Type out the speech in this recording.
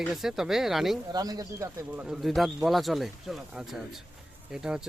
গেছে, তবে running. Running এ দুই দাঁতে বলা চলে। দুই দাঁত বলা চলে। আচ্ছা আচ্ছা, এটা হচ্ছে।